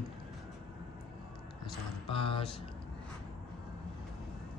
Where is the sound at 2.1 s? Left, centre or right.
Centre.